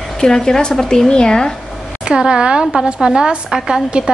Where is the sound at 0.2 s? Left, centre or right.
Centre.